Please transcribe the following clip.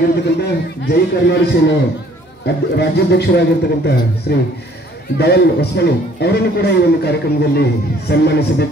ಇರ್ತಕ್ಕಂಥ ಜೈ ಕರ್ನಾಟಕ ಸೇನೆ ರಾಜ್ಯಾಧ್ಯಕ್ಷರಾಗಿರ್ತಕ್ಕಂಥ ಶ್ರೀ ಧವಲ್ ಹೊಸ್ಮನಿ ಅವರನ್ನು ಕೂಡ ಈ ಒಂದು ಕಾರ್ಯಕ್ರಮದಲ್ಲಿ ಸನ್ಮಾನಿಸಬೇಕು.